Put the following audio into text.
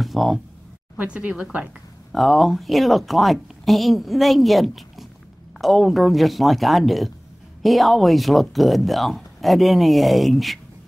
What did he look like? Oh, he looked like, they get older just like I do. He always looked good, though, at any age.